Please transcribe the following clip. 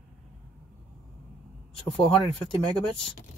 So 450 megabits.